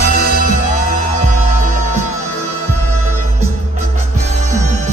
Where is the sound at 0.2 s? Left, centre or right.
Right.